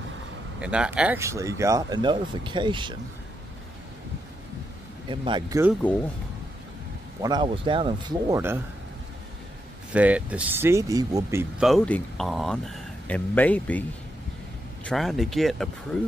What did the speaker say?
And I actually got a notification in my Google when I was down in Florida that the city will be voting on and maybe trying to get approved.